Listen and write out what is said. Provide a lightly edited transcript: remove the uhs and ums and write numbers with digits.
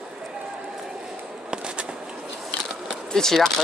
一起啦。